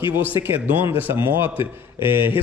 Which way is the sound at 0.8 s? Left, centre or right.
Right.